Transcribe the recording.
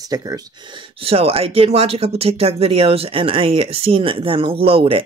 Stickers. So I did watch a couple TikTok videos and I seen them load it.